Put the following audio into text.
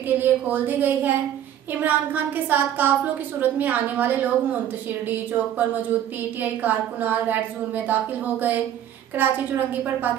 के लिए खोल दी गई है। इमरान खान के साथ काफिलों की सूरत में आने वाले लोग मुंतशिर। डी चौक पर मौजूद PTI कारकुनान रेड जोन में दाखिल हो गए। कराची चौरंगी पर।